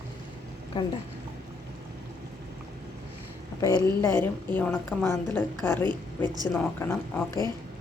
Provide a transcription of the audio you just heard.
കണ്ട? അപ്പോൾ എല്ലാവരും ഈ ഉണക്കമാന്തൽ കറി വെച്ച് നോക്കണം. ഓക്കെ.